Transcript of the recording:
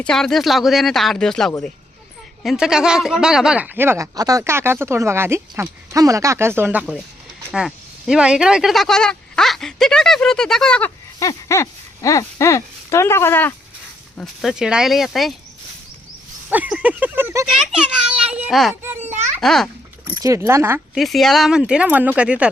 4 दिवस लागू दे, नाही तर 8 दिवस लागू दे. यांचं कसं असते बघा बघा, हे बघा. आता काकाचं तोंड बघा आधी. थांब थांब, मला काकाचं तोंड दाखवू दे. हां, हे बघा, इकडं इकडे दाखवा जरा. हा, तिकडे काय फिरवते? दाखवा दाखवा. हां हां हां हां तोंड दाखवा जरा. मस्त चिडायला येत आहे. हां हां चिडला ना ती सियाला म्हणते ना म्हणू कधी तर.